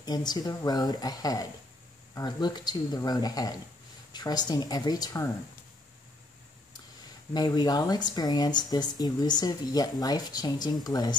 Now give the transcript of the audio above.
Into the road ahead, or look to the road ahead, trusting every turn. May we all experience this elusive yet life-changing bliss.